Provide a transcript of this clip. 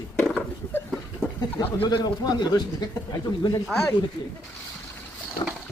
아까 위원장님하고 통화한 게 8시인데. 아니 좀 위원장님 늦게 오셨지.